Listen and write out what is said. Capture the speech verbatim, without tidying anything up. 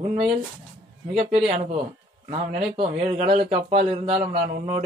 உண்மையில் மிகப்பெரிய அனுபவம். நாம் நினைப்போம், ஏழு கடலுக்கு அப்பால் இருந்தாலும் நான் உன்னோடு.